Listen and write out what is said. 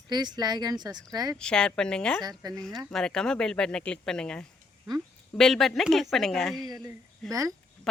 Please like and subscribe. Share பண்ணுங்க. Share பண்ணுங்க. மறக்காம பெல் பட்டனை கிளிக் பண்ணுங்க. ம்? பெல் பட்டனை கிளிக் பண்ணுங்க. பெல்.